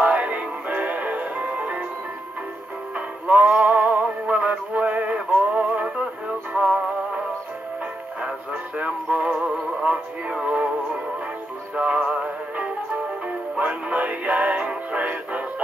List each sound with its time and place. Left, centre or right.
0.0 s music: right
3.3 s synthetic singing: right
8.7 s music: right
11.7 s music: centre